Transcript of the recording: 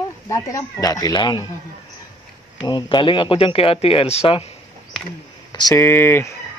Dati lang po. Dati lang. Oh, galing ako dyan kay Ate Elsa. Kasi